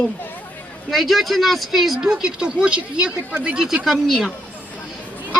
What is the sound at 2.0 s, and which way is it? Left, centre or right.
Speech, centre.